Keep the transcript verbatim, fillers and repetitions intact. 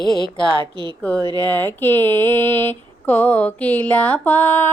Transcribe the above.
ఏకాకి కొరకే కోకిల.